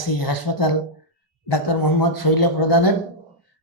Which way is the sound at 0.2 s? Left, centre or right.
Left.